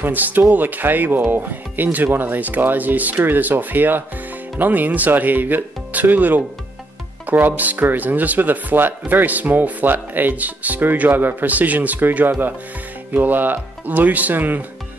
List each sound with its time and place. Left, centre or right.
0.0 s speech: right
12.3 s speech: right